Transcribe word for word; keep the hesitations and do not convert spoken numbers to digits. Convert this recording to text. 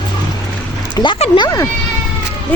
Lakad na.